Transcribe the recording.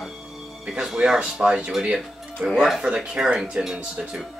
Because we are spies, you idiot. We work for the Carrington Institute.